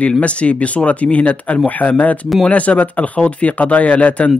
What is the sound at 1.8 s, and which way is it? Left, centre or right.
A man's voice, left.